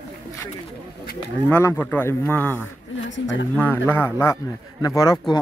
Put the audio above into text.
ᱟᱭᱢᱟ ᱞᱟᱝ ᱯᱷᱳᱴᱳ, ᱟᱭᱢᱟ, ᱟᱭᱢᱟ, ᱞᱟᱦᱟ, ᱞᱟᱦᱟᱜ ᱢᱮ᱾ ᱚᱱᱟ ᱵᱚᱨᱚᱯᱷ ᱠᱚ᱾